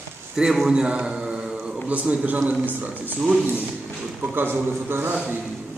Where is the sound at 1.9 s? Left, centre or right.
Right.